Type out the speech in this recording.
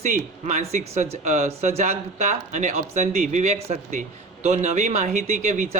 C માનસિક સજાગતા અને option D વિવેક શક્તિ. તો નવી માહિતી કે વિચાર.